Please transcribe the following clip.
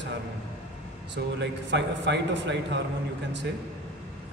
Hormone. So like fight or flight hormone, you can say.